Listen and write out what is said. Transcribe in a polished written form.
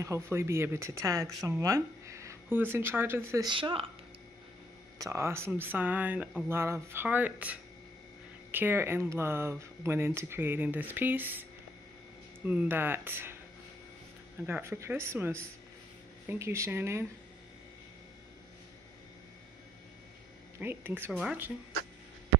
Hopefully be able to tag someone who is in charge of this shop. It's an awesome sign. A lot of heart, care, and love went into creating this piece that I got for Christmas. Thank you, Shannon. All right, thanks for watching.